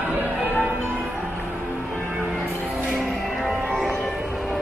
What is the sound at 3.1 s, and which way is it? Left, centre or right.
Music, centre.